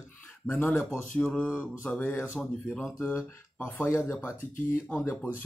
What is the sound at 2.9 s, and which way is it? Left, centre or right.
Speech, left.